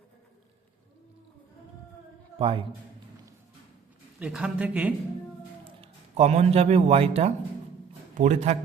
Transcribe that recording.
পাই। এখান থেকে কমন যাবে ওয়াইটা, পড়ে থাকছে।